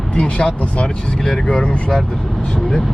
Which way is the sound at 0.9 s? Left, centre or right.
Left.